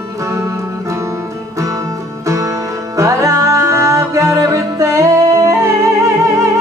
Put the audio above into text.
But I've got everything.